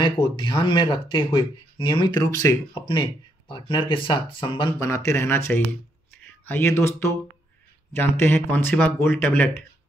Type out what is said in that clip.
को ध्यान में रखते हुए नियमित रूप से अपने पार्टनर के साथ संबंध बनाते रहना चाहिए। आइए दोस्तों, जानते हैं कॉन्सिवा गोल्ड टैबलेट।